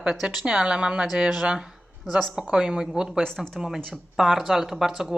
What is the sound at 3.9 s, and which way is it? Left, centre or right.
Speech, centre.